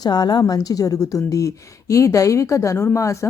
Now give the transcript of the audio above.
చాలా మంచి జరుగుతుంది. ఈ దైవిక ధనుర్మాసం.